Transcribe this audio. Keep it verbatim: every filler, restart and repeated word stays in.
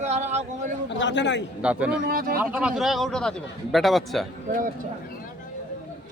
দাঁতে নাই। দাঁতে নাই। বেটা বাচ্চা। বাচ্চা।